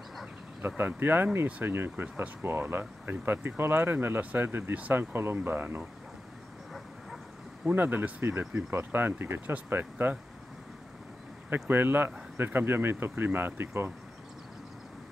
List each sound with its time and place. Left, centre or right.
0.6 s speech: right
4.5 s speech: right
4.7 s speech: right
5.1 s speech: right
7.7 s speech: right
11.7 s speech: right